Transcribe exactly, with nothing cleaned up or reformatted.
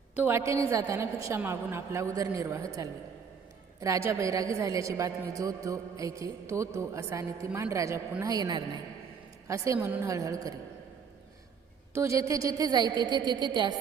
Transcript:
तो वाटेने जाताना भिक्षा मागून आपला उदरनिर्वाह चालवी. राजा बैरागी झाल्याची बातमी जो जो ऐके तो तो असा नीतिमान राजा पुन्हा येणार नाही असे म्हणून हळहळ करी. तो जेथे जेथे जाई तेथे तेथे त्यास.